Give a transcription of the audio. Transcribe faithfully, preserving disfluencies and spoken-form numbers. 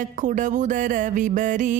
குடவுதர விபரீ.